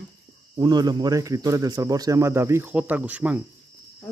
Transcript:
Uno de los mejores escritores del Salvador se llama David J. Guzmán.